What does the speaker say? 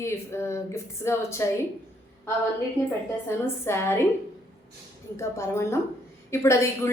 గిఫ్ట్స్గా వచ్చాయి. అవన్నిటిని పెట్టేశాను. శారీ ఇంకా పరమన్నం. ఇప్పుడు అది.